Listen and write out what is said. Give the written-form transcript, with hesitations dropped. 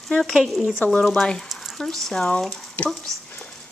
Now Kate eats a little by herself. Oops.